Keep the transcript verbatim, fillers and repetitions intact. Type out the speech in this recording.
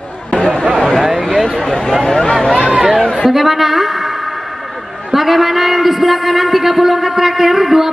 Hai guys, Bagaimana? Bagaimana yang di sebelah kanan tiga puluh angka terakhir? Dua.